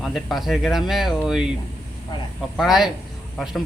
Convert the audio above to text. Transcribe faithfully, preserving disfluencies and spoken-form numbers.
আমাদের পাশের গ্রামে ওই পাড়ায় অষ্টম।